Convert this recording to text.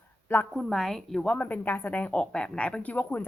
รักคุณไหมหรือว่ามันเป็นการแสดงออกแบบไหนปันคิดว่าคุณ